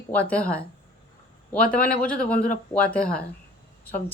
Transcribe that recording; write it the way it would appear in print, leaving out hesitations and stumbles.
পোয়াতে হয়। পোয়াতে মানে বোঝো তো বন্ধুরা, পোয়াতে হয় সব।